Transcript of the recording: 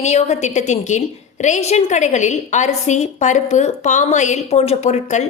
விநியோக திட்டத்தின் கீழ் ரேஷன் கடைகளில் அரிசி, பருப்பு, பாமாயில் போன்ற பொருட்கள்.